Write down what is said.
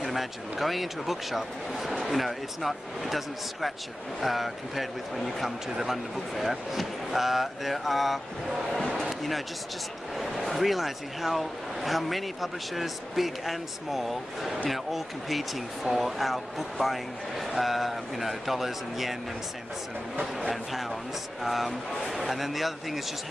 Can imagine. Going into a bookshop, you know, it doesn't scratch it compared with when you come to the London Book Fair. There are, just realizing how many publishers, big and small, all competing for our book buying, dollars and yen and cents and pounds. And then the other thing is just